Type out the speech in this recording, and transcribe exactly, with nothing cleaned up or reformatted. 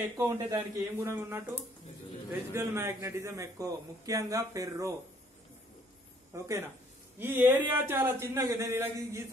ఎక్కువ ఉంటే దానికి ఏం గుణం ఉన్నట్టు? రెసిడ్యువల్ మ్యాగ్నెటిజం ఎక్కువ, ముఖ్యంగా ఫెర్రో. ఓకేనా? ఈ ఏరియా చాలా చిన్నగా, నేను ఇలా ఈ.